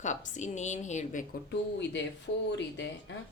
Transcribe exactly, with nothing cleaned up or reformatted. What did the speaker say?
Cups. ಇನ್ನೇನು ಹೇಳಬೇಕು? Two ಇದೆ, ಫೋರ್ ಇದೆ.